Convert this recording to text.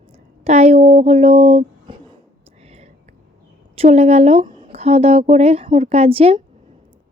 তাই ও হলো চলে গেল খাওয়া দাওয়া করে ওর কাজে।